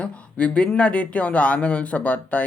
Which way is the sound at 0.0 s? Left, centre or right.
Centre.